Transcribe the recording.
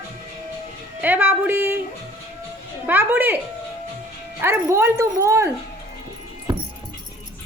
ए बाबुडी, बाबुडी, अरे बोल, तू बोल.